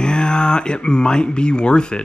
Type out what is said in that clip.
Yeah, it might be worth it.